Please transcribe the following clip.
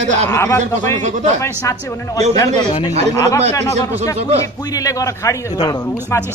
तपाईँ साँच्चै भन्नु भने अध्ययन गर्नुहोस्, कुहिरेले गएर खाडी उसमा चाहिँ।